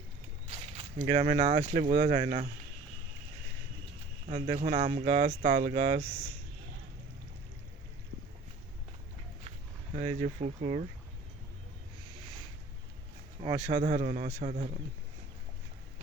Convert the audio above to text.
গ্রামে না আসলে বোঝা যায় না। আর দেখুন আম গাছ, তাল গাছ, এই যে পুকুর, অসাধারণ অসাধারণ।